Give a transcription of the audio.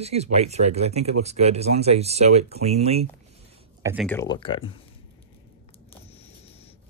Just use white thread because I think it looks good. As long as I sew it cleanly, I think it'll look good.